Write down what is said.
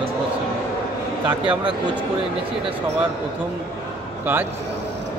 ভারতবর্ষের, তাকে আমরা কোচ করে এনেছি। এটা সবার প্রথম কাজ।